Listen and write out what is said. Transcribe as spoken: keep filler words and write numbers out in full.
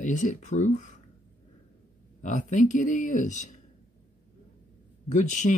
Is it proof? I think it is. Good sheen.